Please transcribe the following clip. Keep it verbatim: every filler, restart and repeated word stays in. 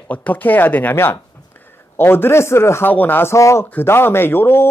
어떻게 해야 되냐면 address를 하고 나서 그 다음에 요런.